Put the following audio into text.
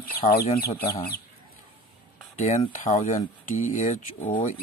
1000 होता है, 10,000 THOUSAND।